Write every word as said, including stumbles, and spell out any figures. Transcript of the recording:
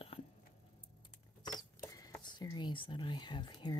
Done. Series that I have here.